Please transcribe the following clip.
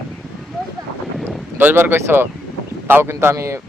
10 বার কইছো, তাও কিন্তু আমি।